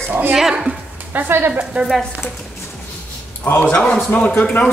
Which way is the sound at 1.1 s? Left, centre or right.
Right.